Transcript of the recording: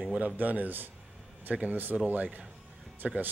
What I've done is taken this little, like, took a